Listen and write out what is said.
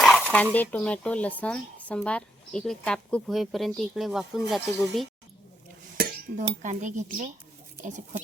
कांदे, टोमॅटो, लसण, संबार इकडे कापकूप होईपर्यंत इकडे वाफून जाते गोबी. दोन कांदे घेतले, याचे.